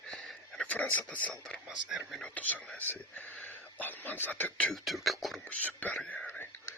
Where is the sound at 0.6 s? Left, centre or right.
Left.